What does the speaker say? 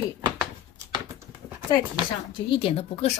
再提上，就一点都不够少。